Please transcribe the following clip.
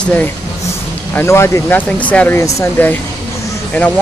Day. I know I did nothing Saturday and Sunday, and I want.